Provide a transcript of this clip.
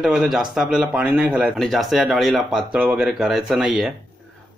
ठेवायचं, जास्त आपल्याला पाणी नाही घालायचं आणि जास्त या डाळीला पातळ वगैरे करायचं नाहीये.